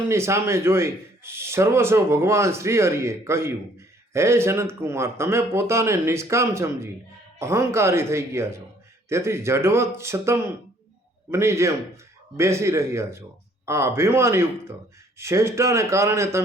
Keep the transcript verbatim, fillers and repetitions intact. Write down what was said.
તેમની સામે જોઈ સર્વસ્વ ભગવાન શ્રી હરિએ કહ્યું, હે સનતકુમાર, તમે પોતાને નિષ્કામ સમજી અહંકારી થઈ ગયા છો, તેથી જડવત સ્તંભની જેમ બેસી રહ્યા છો. આ અભિમાનયુક્ત ચેષ્ટાને કારણે તમે.